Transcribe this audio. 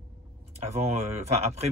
Avant, enfin après.